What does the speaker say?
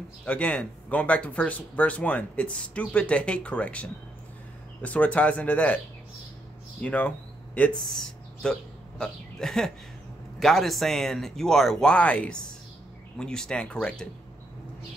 Again, going back to verse 1, it's stupid to hate correction. This sort of ties into that. You know, it's the God is saying you are wise when you stand corrected.